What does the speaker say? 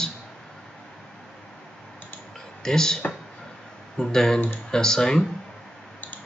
Like this, then assign.